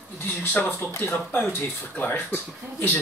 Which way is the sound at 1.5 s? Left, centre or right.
Left.